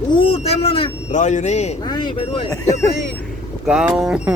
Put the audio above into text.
อู้ เต็มแล้วนะ รออยู่นี่ ไม่ ไปด้วย เยอะไหม ก็